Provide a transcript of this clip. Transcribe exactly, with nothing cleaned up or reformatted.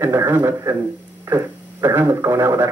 And the Hermits, and just the Hermits going out with that.